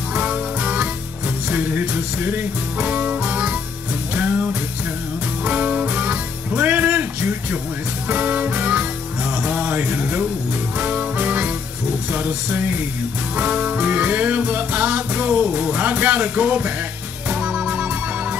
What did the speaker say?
From city to city, from town to town, plenty of juke joints, now high and low. Folks are the same wherever I go. I gotta go back.